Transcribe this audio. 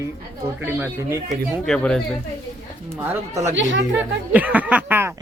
કોટડીમાંથી નીકળી. શું કે પરેશભાઈ? મારો તો તલાક દઈ દેવાની.